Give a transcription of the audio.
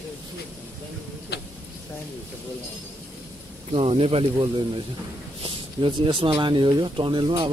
नेपाली बोल्दैन रहेछ। यो चाहिँ यसमा लाने हो, यो टनेलमा। अब।